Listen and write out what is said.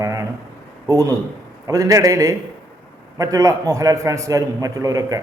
പോകുന്നത്. അപ്പോൾ ഇതിന്റെ ഇടയിൽ മറ്റുള്ള മോഹൻലാൽ ഫാൻസുകാരും മറ്റുള്ളവരൊക്കെ